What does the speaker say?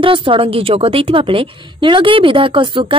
ଷଡ଼ଙ୍ଗୀ ଯୋଗ ଦେଇଥିବା ବେଳେ ନୀଳଗିରି ବିଧାୟକ ସୁକାନ୍ତ।